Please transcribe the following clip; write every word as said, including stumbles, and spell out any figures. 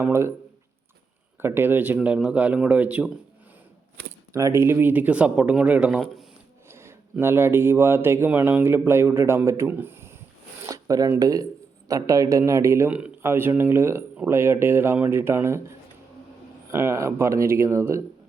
നമ്മൾ കട്ട് ചെയ്ത് വെച്ചിട്ടുണ്ടായിരുന്നു. കാലും കൂടെ വെച്ചു. അടിയിൽ വീതിക്ക് സപ്പോർട്ടും കൂടെ ഇടണം. നല്ല അടി ഭാഗത്തേക്കും വേണമെങ്കിൽ പ്ലൈവുഡ് ഇടാൻ പറ്റും. അപ്പോൾ രണ്ട് തട്ടായിട്ട് തന്നെ അടിയിലും ആവശ്യമുണ്ടെങ്കിൽ പ്ലൈ കട്ട് ചെയ്തിടാൻ വേണ്ടിയിട്ടാണ് പറഞ്ഞിരിക്കുന്നത്.